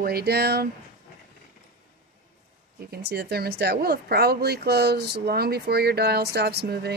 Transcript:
Way down. You can see the thermostat will have probably closed long before your dial stops moving.